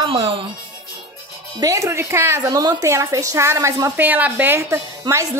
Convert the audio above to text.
Mão. Dentro de casa, não mantém ela fechada, mas mantém ela aberta, mas